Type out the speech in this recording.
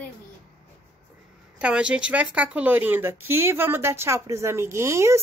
Então, a gente vai ficar colorindo aqui. Vamos dar tchau pros amiguinhos.